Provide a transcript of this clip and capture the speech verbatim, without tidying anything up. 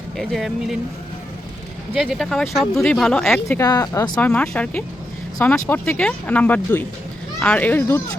এই যে মিলিন, যে যেটা খাওয়ায় সব দুধই ভালো। এক থেকে ছয় মাস আর কি, ছয় মাস পর থেকে নাম্বার দুই। আর এই দুধ।